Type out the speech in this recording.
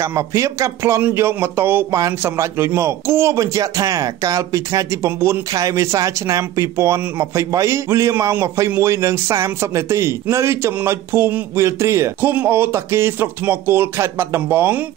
កម្មភាពកាប់ប្លន់យកម៉ូតូបានសម្រេចរួចមក។ គួរបញ្ជាក់ថា កាលពីថ្ងៃទី9ខែមេសាឆ្នាំ2023 វេលាម៉ោង21:30នាទី នៅចំណុចភូមិវាលទ្រា ឃុំអូតាគី ស្រុកថ្មគោល ខេត្តបាត់ដំបង។